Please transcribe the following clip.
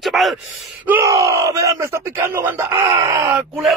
Madre! ¡Oh, vean, me está picando, banda. ¡Ah, culero!